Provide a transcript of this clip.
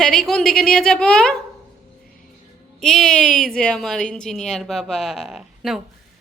কোন দিকে নিয়ে যাব? এই যে আমার ইঞ্জিনিয়ার বাবা, নাও।